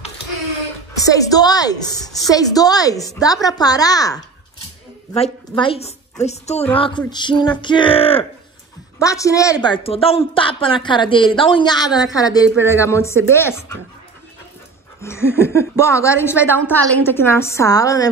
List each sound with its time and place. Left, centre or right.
1.0 s a woman's voice: centre
5.5 s a woman's voice: centre
15.0 s a woman's voice: centre